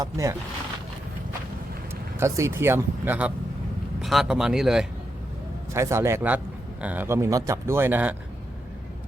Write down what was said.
ครับเนี่ย คัสซีเทียมนะครับ พาดประมาณนี้เลย ใช้สาแหลกรัดแล้วก็มีน็อตจับด้วยนะฮะ